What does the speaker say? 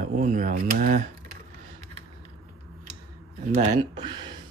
One round there. And then